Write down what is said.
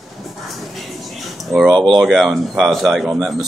All right, well, I'll go and partake on that.